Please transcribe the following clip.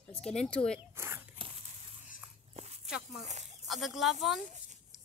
Let's get into it. Chuck my other glove on.